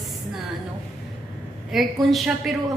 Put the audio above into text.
Na ano, aircon siya pero.